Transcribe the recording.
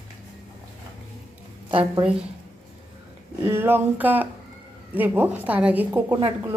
তারপরে লঙ্কা দেব, তার আগে কোকোনাটগুলো।